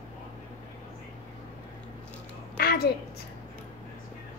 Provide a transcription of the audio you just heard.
Add it.